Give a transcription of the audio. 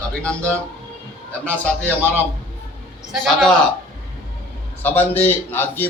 અભિનંદન. એમના સાથે અમારા સગા સંબંધી નાગજી.